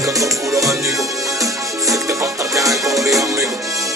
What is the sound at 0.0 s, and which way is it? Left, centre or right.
Music, centre.